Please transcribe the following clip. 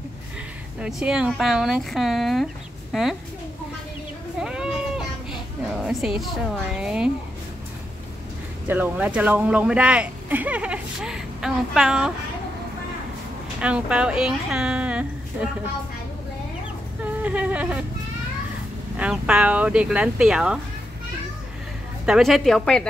หนูชื่ออังเปานะคะ ฮะ โอ้สีสวย จะลงแล้วจะลงลงไม่ได้ อังเปา อังเปาเองค่ะ อังเปาเด็กร้านเตี๋ยว แต่ไม่ใช่เตี๋ยวเป็ด